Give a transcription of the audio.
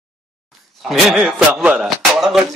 மீன் சாம்பாரா?